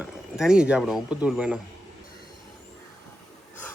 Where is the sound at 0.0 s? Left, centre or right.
Centre.